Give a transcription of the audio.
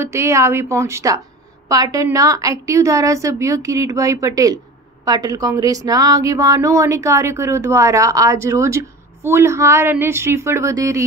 તે આવી પહોંચતા પાટણના એક્ટિવ ધારાસભ્ય કિરીટભાઈ પટેલ, પાટણ કોંગ્રેસના આગેવાનો અને કાર્યકરો દ્વારા આજરોજ ફૂલહાર અને શ્રીફળ વધેરી.